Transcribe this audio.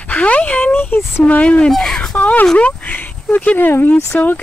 Hi, honey. He's smiling. Oh, look at him. He's so